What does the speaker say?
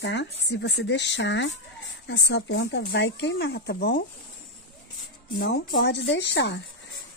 Tá? Se você deixar, a sua planta vai queimar, tá bom? Não pode deixar.